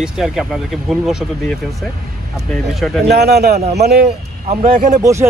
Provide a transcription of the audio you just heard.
লিস্টে আর কি আপনাদেরকে ভুলবশত দিয়ে ফেলছে। আপনি এই বিষয়টা না না না না, মানে আমরা এখানে বসে।